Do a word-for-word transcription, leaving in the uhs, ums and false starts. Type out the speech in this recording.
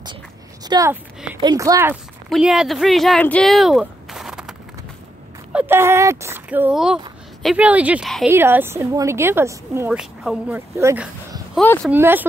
stuff in class when you had the free time too. What the heck, school? They probably just hate us and want to give us more homework. They're like, let's mess with